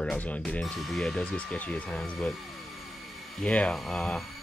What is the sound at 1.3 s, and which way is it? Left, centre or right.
Speech, left.